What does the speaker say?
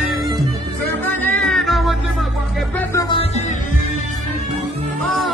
Simanyi n'omutima gwange petumanyi.